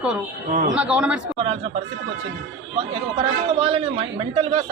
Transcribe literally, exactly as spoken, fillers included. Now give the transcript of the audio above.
ఉన్న government school పడాల్సిన పరిస్థితికి వచ్చింది. వా- ఒక రకంగా వాళ్ళని మెంటల్గా.